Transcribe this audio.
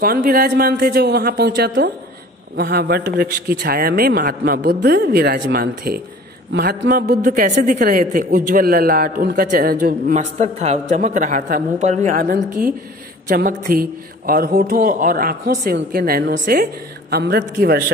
कौन विराजमान थे जब वहां पहुंचा? तो वहां वट वृक्ष की छाया में महात्मा बुद्ध विराजमान थे। महात्मा बुद्ध कैसे दिख रहे थे? उज्जवल ललाट, उनका जो मस्तक था चमक रहा था, मुंह पर भी आनंद की चमक थी और होठों और आंखों से, उनके नयनों से अमृत की वर्षा।